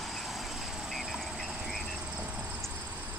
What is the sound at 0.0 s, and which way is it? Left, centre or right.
Vehicle, centre.